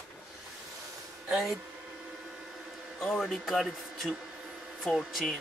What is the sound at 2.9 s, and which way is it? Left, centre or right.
Speech, centre.